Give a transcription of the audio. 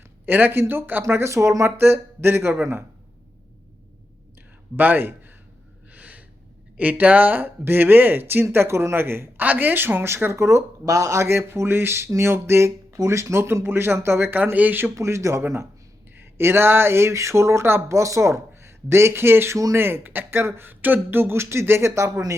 এরা কিন্তু আপনাকে সবল মারতে দেরি করবে না। ভাই, এটা ভেবে চিন্তা করুন, আগে আগে সংস্কার করুক বা আগে পুলিশ নিয়োগ দিক, পুলিশ নতুন পুলিশ আনতে হবে, কারণ এইসব পুলিশ দিয়ে হবে না। এরা এই 16টা বছর দেখে শুনে একার 14 গোষ্ঠী দেখে তারপর নিয়ে।